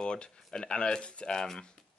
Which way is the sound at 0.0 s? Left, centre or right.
Left.